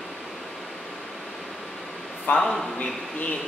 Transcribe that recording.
Found within